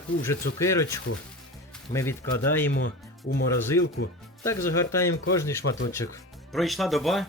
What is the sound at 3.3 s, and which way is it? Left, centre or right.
Speech, left.